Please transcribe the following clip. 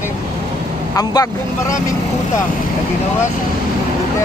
Ambag. Kung maraming utang na ginawa si Duterte.